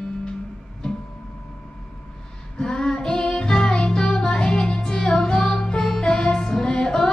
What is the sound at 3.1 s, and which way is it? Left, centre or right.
Music, left.